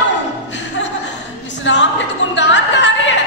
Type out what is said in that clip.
हूँ। इस राम के तो गुणगान गा रही है।